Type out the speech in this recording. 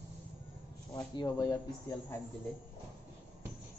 তোমাৰ কি হ'ব ইয়াৰ PCl5 দিলে?